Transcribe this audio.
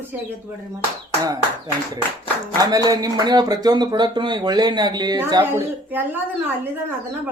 ಖುಷಿ ಆಗೈತ್ ಬಿಡ್ರಿ ಮತ್ತೆ. ಹಾ, thanks ರೀ. ಆಮೇಲೆ ನಿಮ್ಮ ಮನೆಯೊಳಗೆ ಪ್ರತಿಯೊಂದು ಪ್ರಾಡಕ್ಟ್ನು ಈಗ ಒಳ್ಳೆ ಎಣ್ಣೆ ಆಗ್ಲಿ, ಚಾ ಪುಡಿ. ಎಲ್ಲದನ್ನ ಅಲ್ಲಿದನ ಅದನ್ನ.